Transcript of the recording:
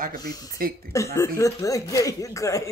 I could be protected when I eat. Yeah, you crazy.